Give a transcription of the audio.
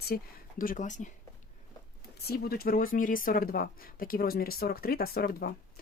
Ці дуже класні. Ці будуть в розмірі 42. Такі в розмірі 43 та 42.